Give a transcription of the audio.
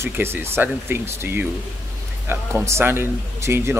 Intricacies, certain things to you concerning changing.